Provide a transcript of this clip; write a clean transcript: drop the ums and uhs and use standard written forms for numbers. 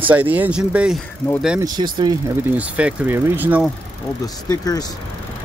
Inside the engine bay, no damage history, everything is factory original, all the stickers.